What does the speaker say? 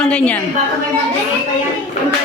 Ganyan. Baka may magbigay pa yan.